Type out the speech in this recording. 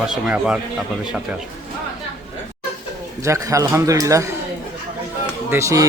সময় আবার আপনাদের সাথে আসবো। যাক, আলহামদুলিল্লাহ, দেশি।